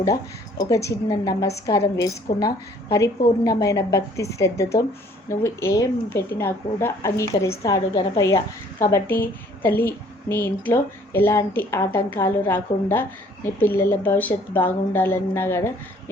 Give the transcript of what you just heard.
కూడా ఒక చిన్న నమస్కారం వేసుకున్న పరిపూర్ణమైన భక్తి శ్రద్ధతో నువ్వు ఏం పెట్టినా కూడా అంగీకరిస్తాడు గణపయ్య. కాబట్టి తల్లి, నీ ఇంట్లో ఎలాంటి ఆటంకాలు రాకుండా నీ పిల్లల భవిష్యత్తు బాగుండాలన్నా కూడా.